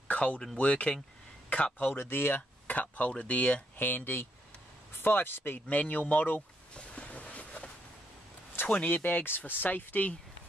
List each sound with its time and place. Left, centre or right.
0.1 s a sound: left
0.6 s speech: left
2.0 s speech: left
3.7 s speech: left
6.7 s a sound: left
8.6 s speech: left